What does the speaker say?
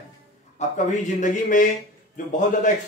आप कभी जिंदगी में जो बहुत ज्यादा।